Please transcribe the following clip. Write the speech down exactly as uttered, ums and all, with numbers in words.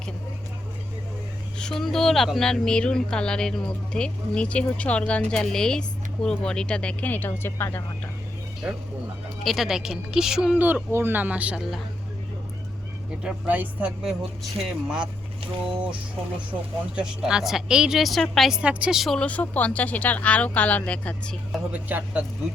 সুন্দর আপনার মেরুন কালারের মধ্যে, নিচে হচ্ছে অর্গানজা লেস, পুরো বডিটা দেখেন। এটা হচ্ছে পাজামাটা। এটার ওড়নাটা। এটা দেখেন কি সুন্দর ওড়না, মাশাআল্লাহ। এটার প্রাইস থাকবে হচ্ছে মাত্র ষোলোশো পঞ্চাশ টাকা। আচ্ছা, এই ড্রেসটার প্রাইস থাকছে ষোলোশো পঞ্চাশ। এটার আরো কালার দেখাচ্ছি। হবে চারটা, দুই।